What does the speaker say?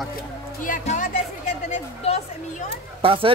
Y acabas de decir que tenés 12 millones. Para hacer.